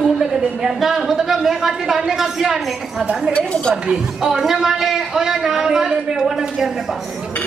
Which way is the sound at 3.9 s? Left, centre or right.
Centre.